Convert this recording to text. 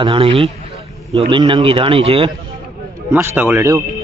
ધાણીની જો બિનડંગી ધાણી છે, મસ્ત ક્વોલિટી.